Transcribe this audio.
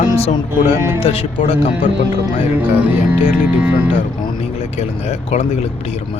Sound கூட மித்த ஷிப்போட compare பண்ணுற மாதிரி இருக்காது. என்டையர்லி டிஃப்ரெண்ட்டாக இருக்கும். நீங்களே கேளுங்க, குழந்தைகளுக்கு பிடிக்கிற மாதிரி.